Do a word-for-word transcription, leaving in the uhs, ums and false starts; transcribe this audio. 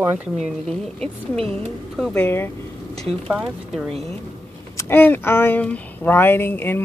One community, it's me, Pooh Bear two five three, and I'm riding in.